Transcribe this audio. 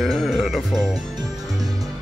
Beautiful.